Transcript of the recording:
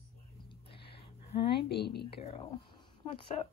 Hi, baby girl. What's up?